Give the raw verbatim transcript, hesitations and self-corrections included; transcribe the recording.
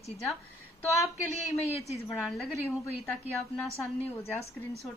चीजा। तो आपके लिए ही मैं ये चीज बनाने लग रही हूँ भाई, ताकि आप ना आसानी हो जाए स्क्रीनशॉट।